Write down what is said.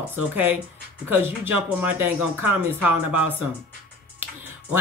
Okay? Because you jump on my dang on comments hollering about something. Well,